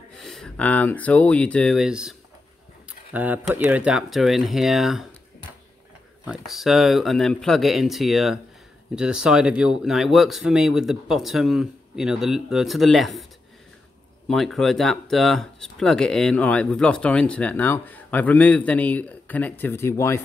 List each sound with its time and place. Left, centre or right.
0.2 s speech: centre
6.2 s speech: centre